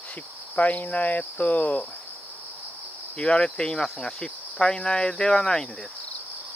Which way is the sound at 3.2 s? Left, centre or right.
Centre.